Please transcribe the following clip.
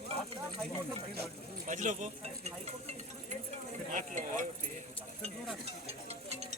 మధ్యలో పో. మాటలు.